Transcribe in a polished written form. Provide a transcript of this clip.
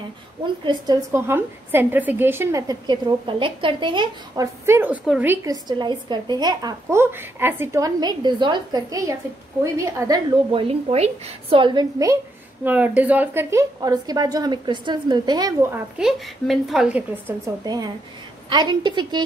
उन क्रिस्टल्स को हम सेंट्रीफ्यूगेशन मेथड के थ्रू कलेक्ट करते हैं और फिर उसको रिक्रिस्टलाइज करते हैं आपको एसीटोन में डिसॉल्व करके या फिर कोई भी other low boiling point solvent में डिसॉल्व करके, और उसके बाद जो हमें क्रिस्टल्स मिलते हैं वो आपके मेंथॉल के क्रिस्टल्स होते हैं। आइडेंटिफिकेशन।